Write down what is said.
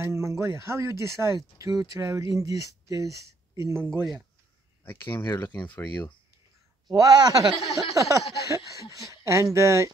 In Mongolia, how you decide to travel in these days in Mongolia? I came here looking for you. Wow! And